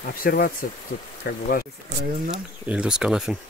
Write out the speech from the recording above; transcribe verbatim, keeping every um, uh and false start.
Обсервация тут как бы важно. Районнан. Илдус Канафин.